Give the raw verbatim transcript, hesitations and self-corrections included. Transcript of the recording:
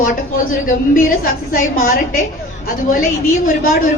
Waterfalls ഒരു ഗംഭീര success ആയി മാറട്ടെ. അതുപോലെ ഇനിയും ഒരുപാട്.